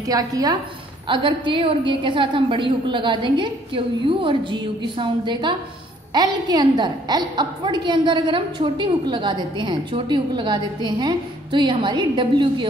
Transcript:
क्या किया, अगर के और गे के साथ हम बड़ी हुक लगा देंगे, क्यू यू और जी यू की साउंड देगा। एल के अंदर, एल अपवर्ड के अंदर अगर हम छोटी हुक लगा देते हैं, छोटी हुक लगा देते हैं तो ये हमारी डब्ल्यू की।